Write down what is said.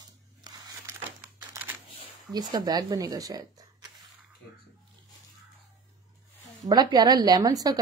ये इसका बैग बनेगा शायद। बड़ा प्यारा लेमन सा।